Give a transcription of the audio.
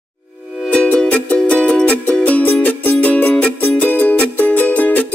(no speech)